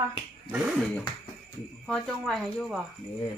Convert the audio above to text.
เด้นี่ พอจงไว้ให้อยู่บ่ เด้